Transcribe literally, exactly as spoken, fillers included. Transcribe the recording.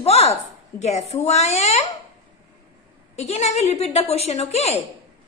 Box. Guess who I am? Again I will repeat the question, okay?